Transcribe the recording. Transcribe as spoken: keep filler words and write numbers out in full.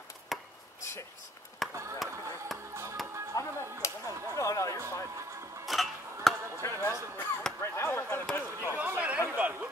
Jeez. I'm not mad at you guys. I'm mad at them. No, no, you're fine, dude. We're kind of messing with, right now. We're kind of messing with you. I'm mad at everybody.